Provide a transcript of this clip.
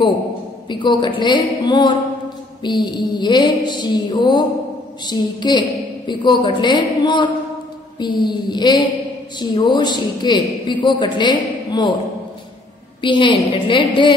Peacock એટલે મોર. PEACOCK, peacock એટલે મોર. PEACOCK, peacock એટલે મોર. પીહેન એટલે ઢેલ.